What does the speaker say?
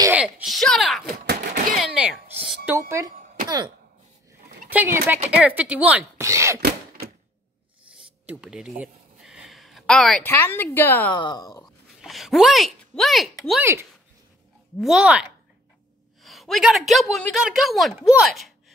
Shut up! Get in there, stupid. Taking you back to Area 51. Stupid idiot. Alright, time to go. Wait, wait, wait! What? We gotta get one, we gotta get one! What?